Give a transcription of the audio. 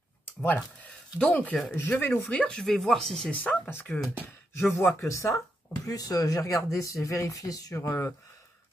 Voilà. Donc, je vais l'ouvrir, je vais voir si c'est ça, parce que je vois que ça. En plus, j'ai regardé, j'ai vérifié sur...